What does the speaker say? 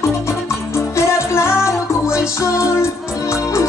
Era claro como el sol.